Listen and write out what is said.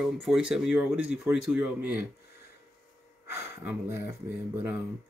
47-year-old, what is he, 42-year-old man? I'ma laugh, man. But